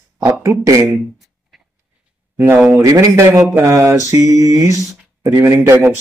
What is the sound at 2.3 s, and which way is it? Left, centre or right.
Speech, right.